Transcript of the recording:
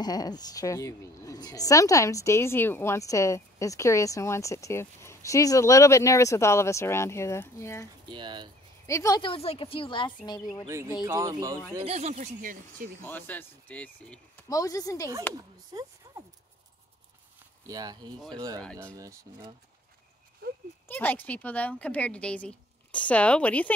That's true. You mean. Sometimes Daisy is curious and wants it too. She's a little bit nervous with all of us around here, though. Yeah. Yeah. Maybe like there was like a few less, maybe would Daisy Wait, we call him would be more. Moses? There's one person here that should be Moses and Daisy. Moses and Daisy. Hi, Moses. Hi. Yeah, he's a little nervous, you know. He likes people though, compared to Daisy. So, what do you think?